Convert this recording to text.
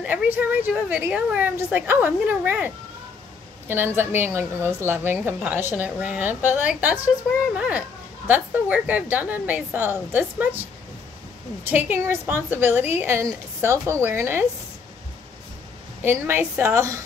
Every time I do a video where I'm just like, oh, I'm gonna rant, it ends up being like the most loving, compassionate rant. But like, that's just where I'm at. That's the work I've done on myself. This much taking responsibility and self-awareness in myself.